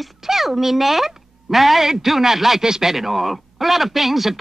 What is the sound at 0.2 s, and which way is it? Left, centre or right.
A man's voice, centre.